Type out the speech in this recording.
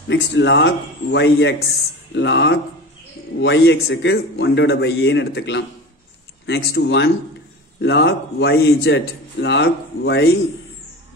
Next log yx, log yxக்கு 1 divide by ஏன்னு எடுத்துக்கலாம். Next 1 log yz, log y.